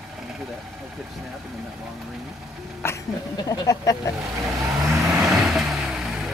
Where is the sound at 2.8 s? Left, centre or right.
Left.